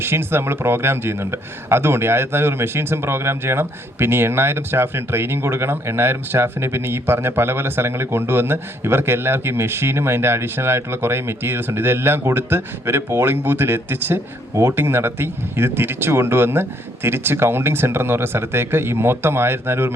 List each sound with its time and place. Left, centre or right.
0.0 s speech: right